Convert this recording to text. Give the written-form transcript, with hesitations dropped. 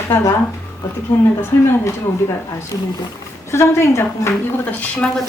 작가가 어떻게 했는가 설명을 해주면 우리가 알 수 있는데, 추상적인 작품은 이거보다 심한 것.